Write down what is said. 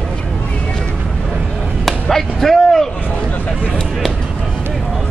Right two.